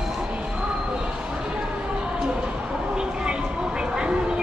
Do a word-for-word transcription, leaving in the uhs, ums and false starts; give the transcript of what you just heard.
次回神戸三宮。